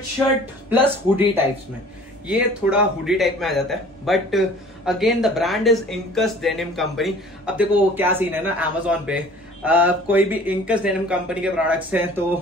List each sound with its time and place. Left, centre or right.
0.7 s speech: centre